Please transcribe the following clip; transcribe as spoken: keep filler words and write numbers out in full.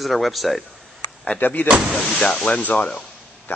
Visit our website at w w w dot lenz auto dot com.